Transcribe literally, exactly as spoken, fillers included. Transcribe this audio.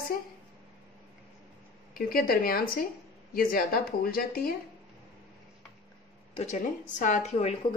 से, क्योंकि दरमियान से ये ज़्यादा फूल जाती है। तो चलें साथ ही ऑयल को।